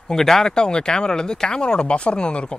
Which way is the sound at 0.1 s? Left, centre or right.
Centre.